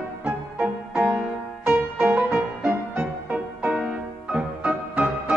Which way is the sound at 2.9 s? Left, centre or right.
Right.